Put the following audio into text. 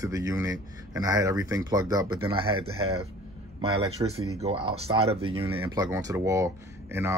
To the unit, and I had everything plugged up, but then I had to have my electricity go outside of the unit and plug onto the wall. And